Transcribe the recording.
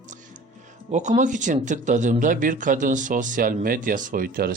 Okumak için tıkladığımda bir kadın sosyal medya soytarısı.